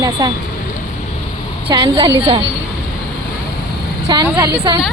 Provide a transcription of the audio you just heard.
सांग, छान झाली सांग, छान झाली सांग.